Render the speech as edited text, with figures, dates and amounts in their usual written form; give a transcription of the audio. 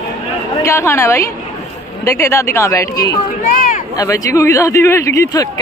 क्या खाना है भाई? देखते दादी कहाँ बैठ गई। अब भाई चीकू की दादी बैठ गई थक।